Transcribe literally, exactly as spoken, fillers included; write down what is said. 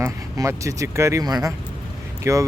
मच्छीची करी म्हणा किंवा.